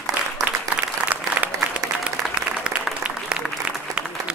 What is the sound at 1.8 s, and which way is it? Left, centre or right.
Applause, right.